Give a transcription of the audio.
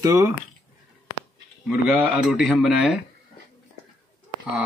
तो मुर्गा और रोटी हम बनाए।